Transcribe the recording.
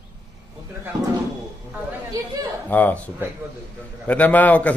Super పెద్దమ్మ. ఒక.